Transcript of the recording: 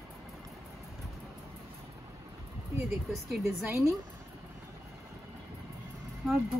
ये देखो इसकी डिजाइनिंग और।